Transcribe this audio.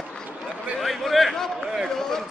はい、ボール。